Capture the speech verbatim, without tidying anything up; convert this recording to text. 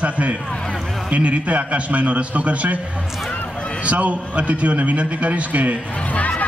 સાથે એની રીતે આકાશમાં એનો રસ્તો કરશે. સૌ અતિથિઓને વિનંતી કરીશ કે.